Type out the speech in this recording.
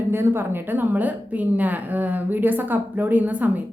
എന്ന് പറഞ്ഞിട്ട് നമ്മൾ പിന്നെ വീഡിയോസൊക്കെ അപ്ലോഡ് ചെയ്യുന്ന സമയത്ത്.